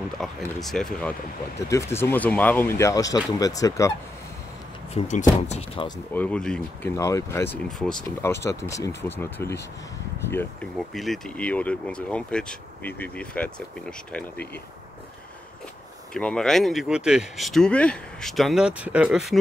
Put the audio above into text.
Und auch ein Reserverad an Bord. Der dürfte summa summarum in der Ausstattung bei ca. 25.000 Euro liegen. Genaue Preisinfos und Ausstattungsinfos natürlich hier im mobile.de oder über unsere Homepage www.freizeit-steiner.de. Gehen wir mal rein in die gute Stube. Standarderöffnung.